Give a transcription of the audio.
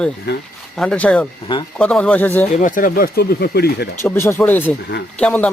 হ্যাঁ। 100 সাইহল। হ্যাঁ। কত মাস বয়স হয়েছে? এই বাচ্চাটা বয়স 24 মাস পড়ে গেছে এটা। 24 মাস পড়ে গেছে। হ্যাঁ। কেমন দাম?